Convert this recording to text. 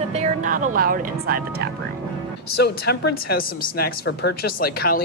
That they are not allowed inside the tap room. So Temperance has some snacks for purchase like Colleen.